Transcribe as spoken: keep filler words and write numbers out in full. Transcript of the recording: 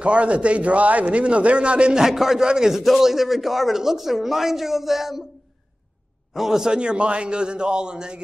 Car that they drive, and even though they're not in that car driving, it's a totally different car, but it looks and reminds you of them. And all of a sudden your mind goes into all the negative.